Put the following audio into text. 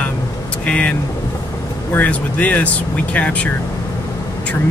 And whereas with this, we capture tremendous.